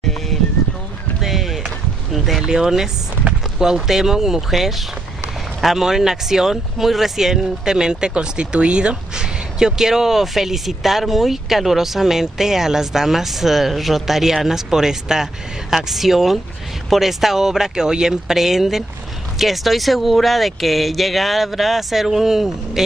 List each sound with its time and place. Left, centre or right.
1.2 s rowboat: centre
2.1 s a sound: centre
2.4 s speech: centre